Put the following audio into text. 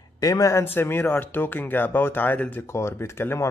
Emma and Samir are talking about عادل's car. بيتكلموا.